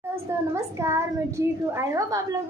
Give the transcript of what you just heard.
दोस्तों नमस्कार, मैं ठीक हूँ। I hope आप लोग।